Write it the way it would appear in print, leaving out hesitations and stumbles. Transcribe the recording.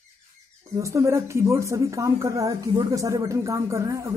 तो दोस्तों मेरा कीबोर्ड सभी काम कर रहा है, कीबोर्ड के सारे बटन काम कर रहे हैं। अब।